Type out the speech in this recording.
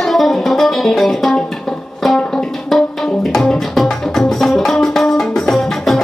(no speech)